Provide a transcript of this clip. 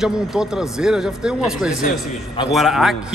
Já montou a traseira, já tem umas coisinhas. Agora aqui.